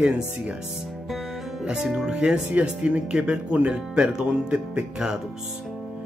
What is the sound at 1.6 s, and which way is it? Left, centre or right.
Speech, centre.